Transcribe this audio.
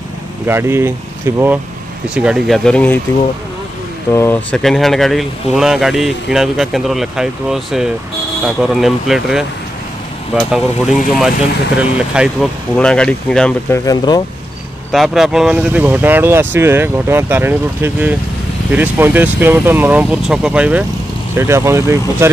ଗାଡ଼ି ଥିବ, କିଛି ଗାଡ଼ି ଗ୍ୟାଦରିଂ ହେଇଥିବ। ତ ସେକେଣ୍ଡ ହ୍ୟାଣ୍ଡ ଗାଡ଼ି, ପୁରୁଣା ଗାଡ଼ି କିଣାବିକା କେନ୍ଦ୍ର ଲେଖା ହେଇଥିବ ସେ ତାଙ୍କର ନେମ୍ ପ୍ଲେଟ୍ରେ ବା ତାଙ୍କର ହୋର୍ଡ଼ିଂ ଯେଉଁ ମାରିଛନ୍ତି, ସେଥିରେ ଲେଖା ହେଇଥିବ ପୁରୁଣା ଗାଡ଼ି କିଣା ବିକା କେନ୍ଦ୍ର। ତାପରେ ଆପଣମାନେ ଯଦି ଘଟଗାଁ ଆଡ଼ୁ ଆସିବେ, ଘଟଗାଁ ତାରିଣୀରୁ ଠିକ୍ 30-35 କିଲୋମିଟର ନରମପୁର ଛକ ପାଇବେ। ସେଇଠି ଆପଣ ଯଦି ପଚାରି।